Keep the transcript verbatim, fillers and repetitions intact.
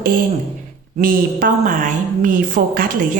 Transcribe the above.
เอง มีเป้าหมายมีโฟกัสหรือ